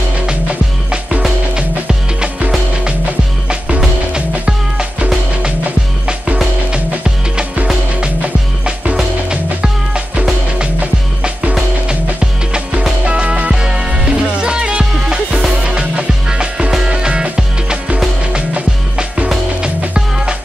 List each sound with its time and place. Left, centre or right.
1.5 s music: right
3.4 s music: right
9.3 s music: right
11.9 s music: right